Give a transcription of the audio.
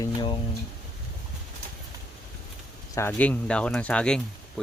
Yung saging, dahon ng saging.